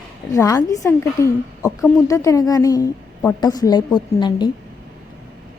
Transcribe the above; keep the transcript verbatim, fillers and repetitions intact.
రాగి సంకటి ఒక్క ముద్ద తినగానే పొట్ట ఫుల్ అయిపోతుందండి.